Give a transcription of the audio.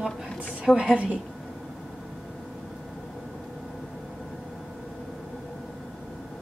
Oh, it's so heavy.